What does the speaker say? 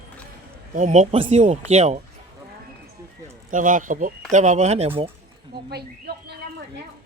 โอ้หมกปลาซิวแก้ว แต่ว่าบ่ทันได้หมก หมกไปยกนึงแล้วหมดแล้ว